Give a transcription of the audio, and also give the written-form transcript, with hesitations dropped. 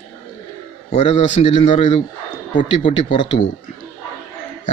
ഓരോ ദിവസം ചെല്ലുന്തോറും ഇത് പൊട്ടി പൊട്ടി പുറത്തു പോകും.